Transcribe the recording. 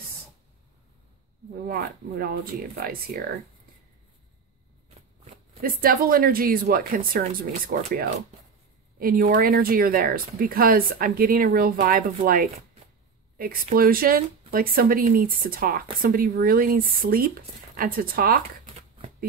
We want Moonology advice here. This devil energy is what concerns me, Scorpio. In your energy or theirs, because I'm getting a real vibe of like explosion. Like somebody needs to talk. Somebody really needs sleep and to talk.